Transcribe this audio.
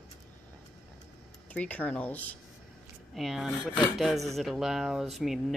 Three kernels. And what that does is it allows me to